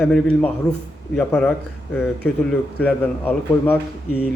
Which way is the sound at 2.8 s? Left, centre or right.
Centre.